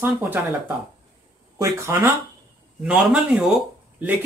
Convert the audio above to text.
पहुंचाने लगता। कोई खाना नॉर्मल नहीं हो, लेकिन।